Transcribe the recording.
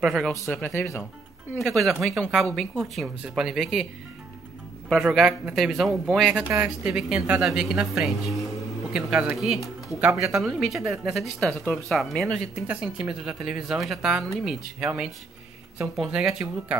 Para jogar o Surf na televisão. A única coisa ruim é que é um cabo bem curtinho. Vocês podem ver que para jogar na televisão, o bom é aquela TV que tem entrada AV aqui na frente. Porque no caso aqui, o cabo já está no limite nessa distância. Eu estou a menos de 30 centímetros da televisão e já está no limite. Realmente, isso é um ponto negativo do cabo.